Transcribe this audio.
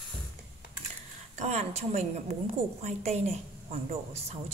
Các bạn cho mình 4 củ khoai tây này, khoảng độ 6.